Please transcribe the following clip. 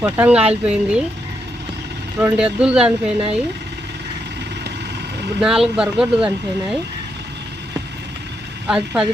కొట్టం కాలిపోయింది, 2 ఎద్దులు చనిపోయినాయి, 4 బరగొడ్లు చనిపోయినాయి. అది 10.